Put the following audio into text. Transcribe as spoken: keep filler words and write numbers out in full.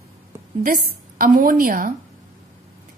This ammonia.